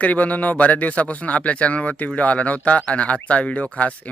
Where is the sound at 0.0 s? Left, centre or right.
Left.